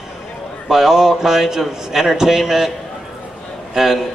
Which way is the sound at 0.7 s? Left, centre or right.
Centre.